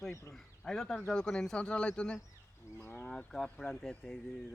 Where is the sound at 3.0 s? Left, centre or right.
Centre.